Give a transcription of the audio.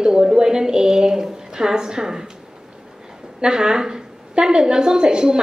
ตัวด้วยนั่นเองพาสค่ะ นะคะ การดื่มน้ำส้มสายชูหมัก